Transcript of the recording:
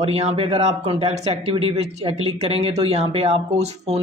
और यहाँ पे अगर आप कॉन्टैक्ट्स एक्टिविटी पे क्लिक करेंगे तो यहाँ पे आपको उस फ़ोन